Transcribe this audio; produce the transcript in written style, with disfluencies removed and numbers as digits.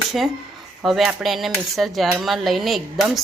છે. હવે આપણે એને મિક્સર જારમાં લઈને એકદમ